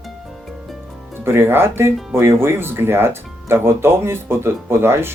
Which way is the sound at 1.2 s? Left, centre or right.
Right.